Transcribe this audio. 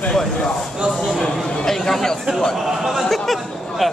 哎，你刚刚没有吃完。